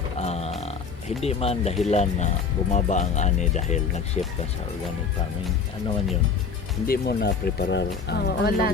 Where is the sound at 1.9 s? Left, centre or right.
Left.